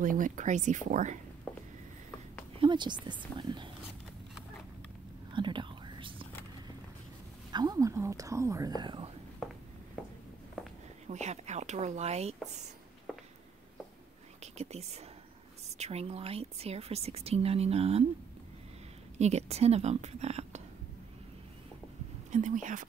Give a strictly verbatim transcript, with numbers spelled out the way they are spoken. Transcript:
Went crazy for. How much is this one? hundred dollars. I want one a little taller though. We have outdoor lights. You can get these string lights here for sixteen ninety-nine. You get ten of them for that. And then we have